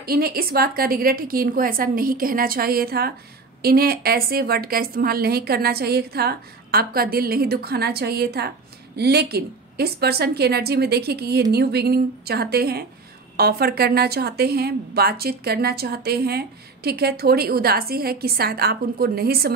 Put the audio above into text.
इन्हें इस बात का रिग्रेट है कि इनको ऐसा नहीं कहना चाहिए था, इन्हें ऐसे वर्ड का इस्तेमाल नहीं करना चाहिए था, आपका दिल नहीं दुखाना चाहिए था। लेकिन इस पर्सन की एनर्जी में देखिए कि ये न्यू बिगिनिंग चाहते हैं, ऑफर करना चाहते हैं, बातचीत करना चाहते हैं, ठीक है। थोड़ी उदासी है कि शायद आप उनको नहीं समझ।